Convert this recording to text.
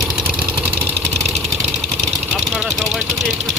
আপনারা সবাই যদি একটু